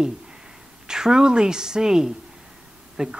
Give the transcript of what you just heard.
truly see the